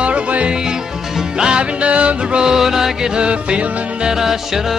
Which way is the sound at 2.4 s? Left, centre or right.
Centre.